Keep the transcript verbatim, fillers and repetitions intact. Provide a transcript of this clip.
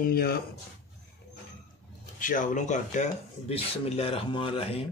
या चावलों का आटा है। बिस्मिल्लाहिर्रहमानिर्रहीम।